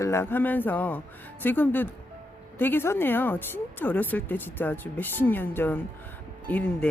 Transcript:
하면서 지금도 되게 선해요. 진짜 어렸을 때 진짜 아주 몇십 년 전 일인데.